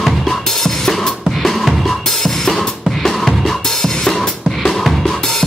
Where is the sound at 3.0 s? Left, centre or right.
Centre.